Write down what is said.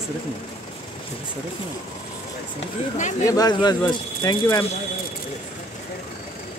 ये बस बस बस, thank you ma'am.